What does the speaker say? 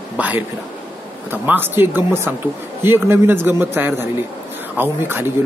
बाहेर फिरा. आता मास्कची एक गंमत सांगतो, ही एक नवीनच गंमत तयार झालेली आहे. अहो मी खाली गेलो.